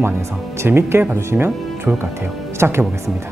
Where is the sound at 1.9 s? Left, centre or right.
Right.